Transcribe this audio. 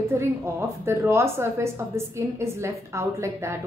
Withering off, the raw surface of the skin is left out like that.